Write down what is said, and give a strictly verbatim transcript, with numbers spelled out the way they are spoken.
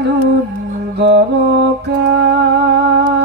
البركات.